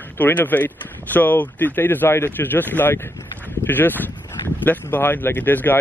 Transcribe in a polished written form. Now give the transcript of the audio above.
to renovate. So they decided to just left it behind like this, guys.